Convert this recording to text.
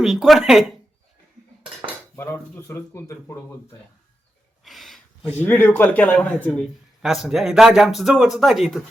मी कोण आहे? मला वाटतं दुसरंच कोणतरी पुढे बोलतोय. म्हणजे व्हिडिओ कॉल केलाय म्हणायचं मी. असं द्या, हे दाजी आमचं जवळच दाजी इथं.